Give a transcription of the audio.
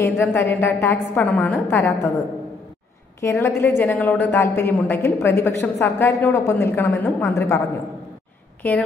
കേന്ദ്രം തരേണ്ട ടാക്സ് പണമാണ് തരാത്തത്. കേരളത്തിലെ ജനങ്ങളോട് താൽപര്യമുണ്ടെങ്കിൽ പ്രതിപക്ഷം സർക്കാരിനോടൊപ്പം നിൽക്കണമെന്നും മന്ത്രി പറഞ്ഞു. കേരള.